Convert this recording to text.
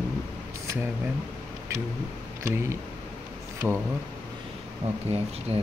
7234. Okay, after that.